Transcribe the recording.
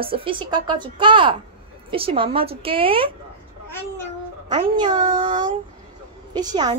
피시 깎아줄까? 피시 맘마 줄게. 안녕. 안녕. 피시.